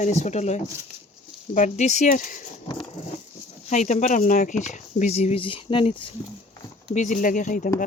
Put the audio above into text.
Chinese পটল হয়, but this ইয়ার খাইতাম পারাম না কি, বিজি বিজি না নি, বিজির লাগে খাইতাম।